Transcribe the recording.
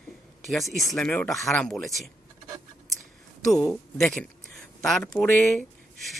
ঠিক আছে, ইসলামে ওটা হারাম বলেছে। তো দেখেন, তারপরে।